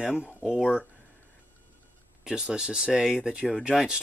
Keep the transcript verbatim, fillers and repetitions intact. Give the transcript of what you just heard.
Or just let's just say that you have a giant